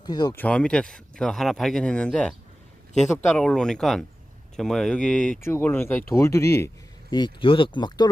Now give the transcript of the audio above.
비석 저 밑에서 하나 발견했는데 계속 따라 올라오니까 저 뭐야 여기 쭉 올라오니까 이 돌들이 이 여섯 막.